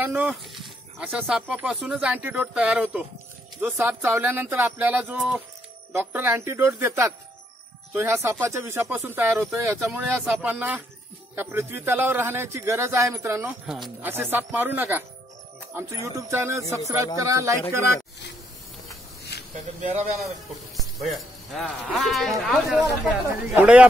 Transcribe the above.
मित्रांनो, अशा सापापासूनच अँटीडोट तयार होतो. जो साप चावल्यानंतर आपल्याला जो डॉक्टर अँटीडोट देतात तो ह्या सापाच्या विषापासून तयार होतो. याच्यामुळे या सापांना त्या पृथ्वी तलावर राहण्याची गरज आहे. मित्रांनो, असे साप मारू नका. आमचं YouTube channel subscribe करा, लाईक करा. पुढे या.